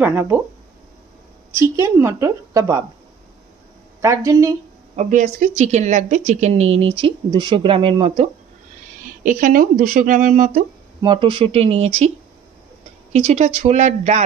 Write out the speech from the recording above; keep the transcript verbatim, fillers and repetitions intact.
বানাবো চিকেন মটর কাবাব। তার জন্যে অবভিয়াসলি চিকেন লাগবে। চিকেন নিয়ে নিয়েছি দুশো গ্রামের মতো। এখানেও দুশো গ্রামের মতো মটরশুঁটি নিয়েছি, কিছুটা ছোলার ডাল।